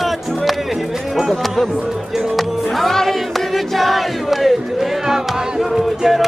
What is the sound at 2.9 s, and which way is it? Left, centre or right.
Battle cry, centre.